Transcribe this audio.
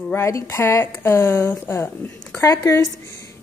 Variety pack of crackers.